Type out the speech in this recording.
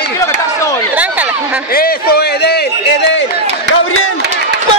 Tráncala. Eso, Edel, Edel. Gabriel.